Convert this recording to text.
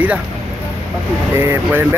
Pueden ver.